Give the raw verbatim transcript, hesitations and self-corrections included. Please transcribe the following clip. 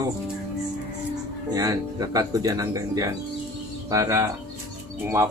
Yan, kakat ko dyan hanggang dyan para.